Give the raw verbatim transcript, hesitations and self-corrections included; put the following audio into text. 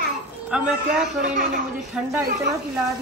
अब मैं क्या करूँ, इन्होंने मुझे ठंडा इतना पिला।